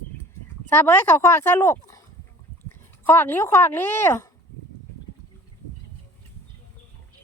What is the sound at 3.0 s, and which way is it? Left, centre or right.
Speech, centre.